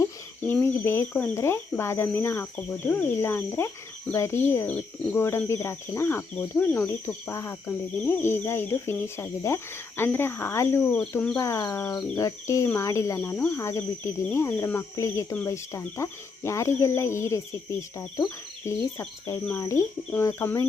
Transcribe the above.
ನಿಮಗೆ ಬೇಕು ಅಂದರೆ ಬಾದಾಮಿನ ಹಾಕ್ಕೋಬೋದು, ಇಲ್ಲ ಅಂದರೆ ಬರೀ ಗೋಡಂಬಿ ದ್ರಾಕ್ಷಿನ ಹಾಕ್ಬೋದು. ನೋಡಿ, ತುಪ್ಪ ಹಾಕ್ಕೊಂಡಿದ್ದೀನಿ. ಈಗ ಇದು ಫಿನಿಶ್ ಆಗಿದೆ. ಅಂದರೆ ಹಾಲು ತುಂಬ ಗಟ್ಟಿ ಮಾಡಿಲ್ಲ ನಾನು, ಹಾಗೆ ಬಿಟ್ಟಿದ್ದೀನಿ. ಅಂದರೆ ಮಕ್ಕಳಿಗೆ ತುಂಬ ಇಷ್ಟ ಅಂತ. ಯಾರಿಗೆಲ್ಲ ಈ ರೆಸಿಪಿ ಇಷ್ಟ ಆಯಿತು, ಪ್ಲೀಸ್ ಸಬ್ಸ್ಕ್ರೈಬ್ ಮಾಡಿ, ಕಮೆಂಟ್.